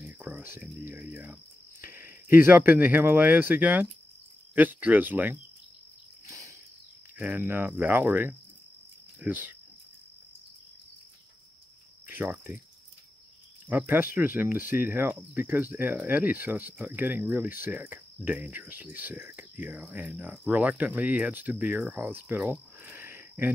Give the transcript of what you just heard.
Across India, yeah. He's up in the Himalayas again. It's drizzling. And Valerie, his Shakti, pesters him to seek help because Eddie's getting really sick, dangerously sick, yeah. And reluctantly he heads to Bir Hospital. And